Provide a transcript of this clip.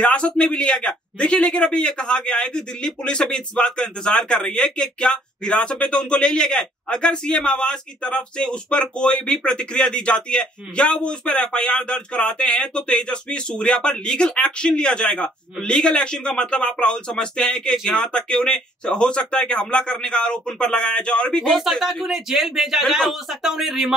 हिरासत में भी लिया गया। देखिए, लेकिन अभी ये कहा गया है कि दिल्ली पुलिस अभी इस बात का इंतजार कर रही है कि क्या हिरासत में तो उनको ले लिया गया है, अगर सीएम आवास की तरफ से उस पर कोई भी प्रतिक्रिया दी जाती है या वो उस पर एफआईआर दर्ज कराते हैं तो तेजस्वी सूर्या पर लीगल एक्शन लिया जाएगा। लीगल एक्शन का मतलब आप राहुल समझते हैं कि यहाँ तक कि उन्हें हो सकता है कि हमला करने का आरोप उन पर लगाया जाए, और भी हो सकता है कि उन्हें जेल भेजा जाए, हो सकता है उन्हें।